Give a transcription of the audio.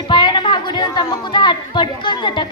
शिपायानं महागून येऊन तंबाखूचा हात पटकन झटकला.